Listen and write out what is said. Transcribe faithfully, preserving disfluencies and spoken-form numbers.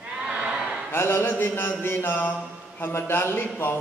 ဟာလောလတိနာတိနာဟမတာလိပေါ။